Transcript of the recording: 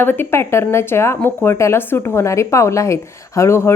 पॅटर्नच्या मुखवट्याला सूट होणारी पावलं आहेत. हळूहळू.